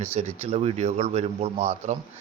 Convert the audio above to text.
അനുസരിച്ചുള്ള വീഡിയോകൾ വരുമ്പോൾ മാത്രം.